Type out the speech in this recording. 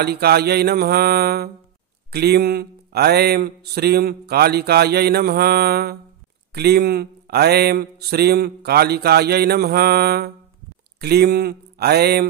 कालिकायै नमः। क्लीं ऐं श्रीं कालिकायै नमः। क्लीं ऐं श्रीं कालिकायै नमः। क्लीं ऐं।